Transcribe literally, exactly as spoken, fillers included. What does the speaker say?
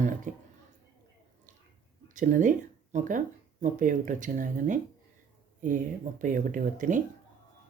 చిన్నది ఒక ముప్పై ఒకటి వచ్చేలాగానే ఈ ముప్పై ఒకటి ఒత్తిని.